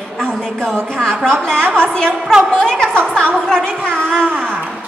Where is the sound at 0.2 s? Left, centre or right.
Centre.